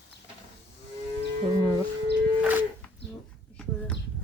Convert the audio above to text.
Көрүңөр. Şöyle.